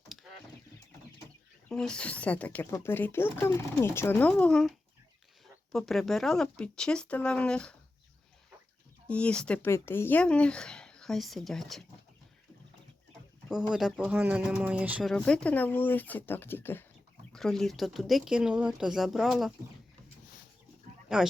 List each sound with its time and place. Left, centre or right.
1.7 s speech: centre
5.7 s speech: centre
9.0 s speech: centre
13.5 s speech: centre
21.1 s speech: centre